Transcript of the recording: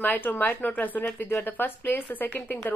Might or might not resonate with you at the first place. The second thing, the